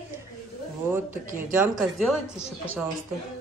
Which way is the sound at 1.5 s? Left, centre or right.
Centre.